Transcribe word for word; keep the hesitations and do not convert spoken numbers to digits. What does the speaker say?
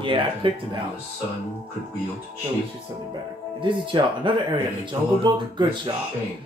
Yeah, I picked it out. The son could wield So we should something better. And Disney Channel, another area of the Jungle Book. Good job. Shame.